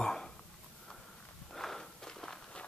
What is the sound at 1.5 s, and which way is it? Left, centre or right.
Walk, centre.